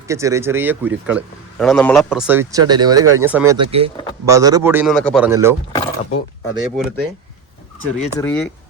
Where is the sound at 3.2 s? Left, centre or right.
Centre.